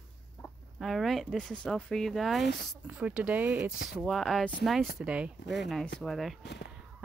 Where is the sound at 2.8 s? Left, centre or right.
Right.